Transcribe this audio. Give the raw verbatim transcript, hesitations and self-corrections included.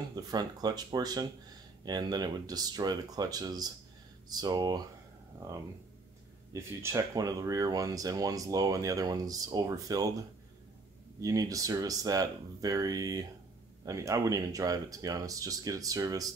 The front clutch portion, and then it would destroy the clutches. So um, if you check one of the rear ones and one's low and the other one's overfilled, you need to service that very, I mean, I wouldn't even drive it, to be honest. Just get it serviced.